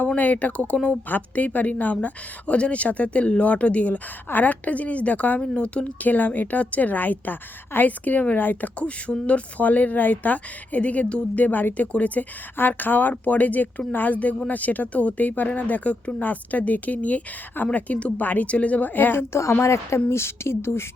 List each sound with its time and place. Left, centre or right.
0.2 s a woman's voice: left
12.5 s a woman's voice: left
19.1 s speech: left
20.1 s speech: left